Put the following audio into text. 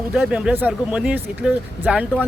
उदय भेंब्रे सारको मनीस इतलो जाणटो.